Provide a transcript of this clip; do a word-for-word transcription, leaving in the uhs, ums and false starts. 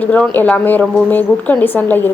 Ground எல்லாமே ரொம்பவுமே good கண்டிஷனில்.